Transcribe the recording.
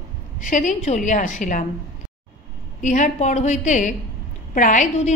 সেদিন চলিয়া আসিলাম। ইহার পর হইতে প্রায় দুদিন।